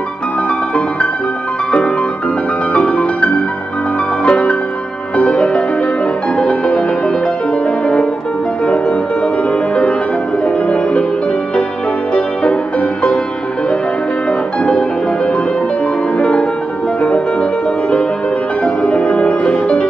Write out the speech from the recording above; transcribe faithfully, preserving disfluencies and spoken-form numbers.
(no speech)